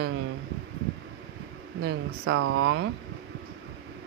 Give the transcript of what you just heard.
1 1 2